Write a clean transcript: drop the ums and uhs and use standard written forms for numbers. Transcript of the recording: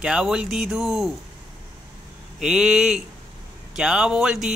क्या बोलती तू? ए क्या बोलती?